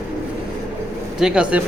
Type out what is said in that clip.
ঠিক আছে।